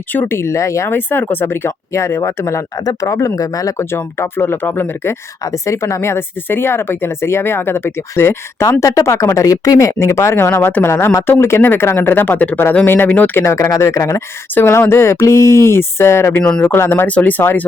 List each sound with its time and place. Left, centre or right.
0.1 s speech: left
0.3 s speech: left
0.9 s speech: left
2.7 s speech: left
3.8 s speech: left
5.4 s speech: left
8.8 s speech: left
13.4 s speech: left
14.5 s speech: left
16.4 s speech: centre
16.6 s speech: left
17.1 s speech: left